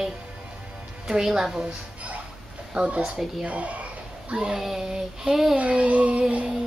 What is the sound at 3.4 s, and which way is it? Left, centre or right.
Speech, right.